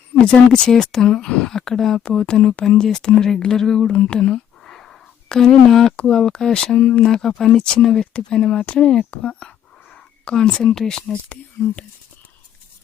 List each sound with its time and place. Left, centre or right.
0.1 s speech: centre
1.5 s speech: centre
3.9 s a sound: centre
6.0 s speech: centre